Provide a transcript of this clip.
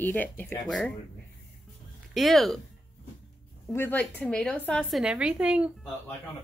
Eat it if it were? Absolutely. Ew. With like tomato sauce and everything? Like on a